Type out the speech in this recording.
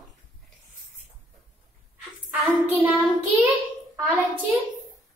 आंकी नाम की आलची।